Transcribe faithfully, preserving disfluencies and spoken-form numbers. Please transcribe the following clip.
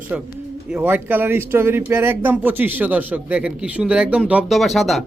দর্শক, white colour strawberry pair একদম পঁচিশশো। দর্শক, দেখেন কি সুন্দর, একদম ধবধবা সাদা।